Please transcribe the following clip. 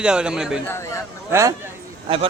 આવે તમને બેન? હે? આ.